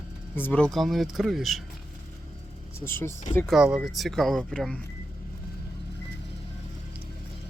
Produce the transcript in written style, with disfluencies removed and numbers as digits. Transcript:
З брелка не відкриєш. Це щось цікаве, цікаве прям.